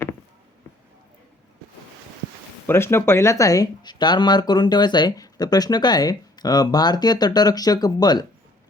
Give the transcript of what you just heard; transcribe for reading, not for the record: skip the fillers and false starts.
प्रश्न पहिलाच आहे, स्टार मार्क करून ठेवायचा आहे. तर प्रश्न काय आहे? भारतीय तटरक्षक बल.